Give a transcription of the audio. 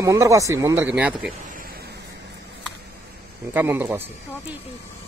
ముందరకు వస్తాయి, ముందరికి మేతకి ఇంకా ముందరకు వస్తాయి.